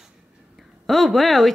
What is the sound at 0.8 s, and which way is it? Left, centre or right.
Speech, centre.